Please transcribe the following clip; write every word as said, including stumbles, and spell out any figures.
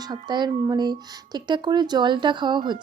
সপ্তাহের মানে ঠিকঠাক করে জলটা খাওয়া হচ্ছে।